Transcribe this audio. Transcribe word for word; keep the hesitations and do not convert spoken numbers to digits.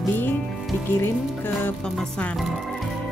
Dikirim ke pemesan.